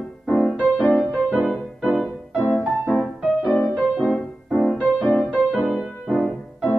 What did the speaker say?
(no speech)